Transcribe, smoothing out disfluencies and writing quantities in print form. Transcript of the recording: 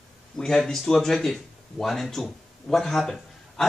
We have these two objectives, 1 and 2. What happened?